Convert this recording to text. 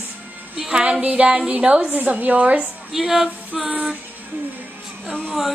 Handy dandy noses of yours. Do you have food? I'm hungry.